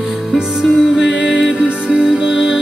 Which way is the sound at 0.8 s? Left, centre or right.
Right.